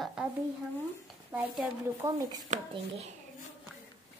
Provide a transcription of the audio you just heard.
अभी हम वाइट और ब्लू को मिक्स कर देंगे।